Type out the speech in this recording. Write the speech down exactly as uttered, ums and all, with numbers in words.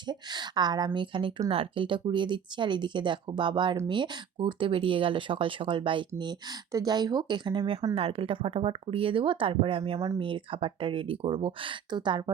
আর আমি এখানে একটু নারকেলটা কুড়িয়ে দিচ্ছি। আর এদিকে দেখো বাবা আর মেয়ে ঘুরতে বেরিয়ে গেল সকাল সকাল বাইক নিয়ে। তো যাই হোক, এখানে আমি এখন নারকেলটা ফটাফট কুড়িয়ে দেবো, তারপরে আমি আমার মেয়ের খাবারটা রেডি করব। তো তারপর।